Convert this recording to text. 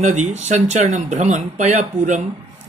नदी, संचरणम भ्रमण, पयापुरम।